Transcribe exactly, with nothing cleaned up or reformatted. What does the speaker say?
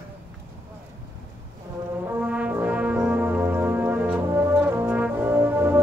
(no speech)